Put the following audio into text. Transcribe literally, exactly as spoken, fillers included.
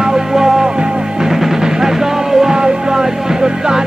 War. And no one got.